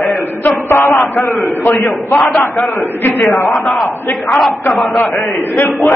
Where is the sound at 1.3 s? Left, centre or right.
Left.